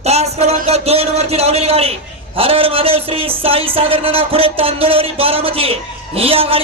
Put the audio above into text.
तास क्रमांक 2 वरती धावलेली गाडी हर हर महादेव श्री साई सागर नाना खुडे, तांदुळवाडी, बारामती या गाडी.